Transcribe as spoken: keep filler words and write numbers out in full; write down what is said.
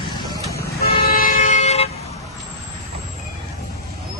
(no speech)